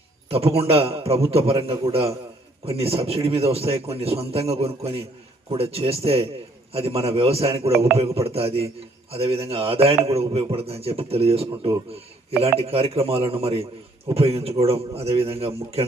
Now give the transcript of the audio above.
తప్పకుండా ప్రభుత్వ పరంగా కూడా కొన్ని సబ్సిడీ మీద వస్తాయి, కొన్ని సొంతంగా కొనుక్కొని కూడా చేస్తే అది మన వ్యవసాయానికి కూడా ఉపయోగపడుతుంది, అదేవిధంగా ఆదాయానికి కూడా ఉపయోగపడుతుంది అని చెప్పి తెలియజేసుకుంటూ ఇలాంటి కార్యక్రమాలను మరి ఉపయోగించుకోవడం, అదేవిధంగా ముఖ్యంగా.